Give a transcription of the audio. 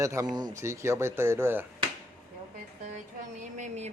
ทำสีเขียวใบเตยด้วยอ่ะ เดี๋ยวใบเตยช่วงนี้ไม่มี